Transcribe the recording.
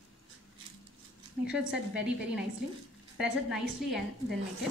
Make sure it's set very, very nicely. Press it nicely and then make it.